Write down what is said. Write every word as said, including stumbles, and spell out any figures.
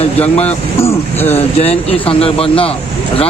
జన్మ జయంతి సందర్భంగా.